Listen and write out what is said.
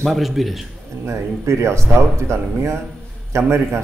Μαύρες μπύρες. Ναι, Imperial Stout ήταν η μία και American.